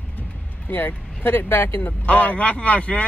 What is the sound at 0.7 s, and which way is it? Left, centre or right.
Speech, left.